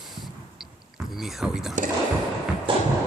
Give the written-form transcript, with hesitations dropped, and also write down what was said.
Michał i Daniel.